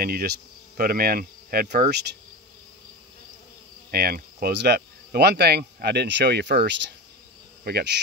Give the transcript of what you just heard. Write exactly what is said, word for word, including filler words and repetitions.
And you just put them in head first and close it up. The one thing I didn't show you first, we got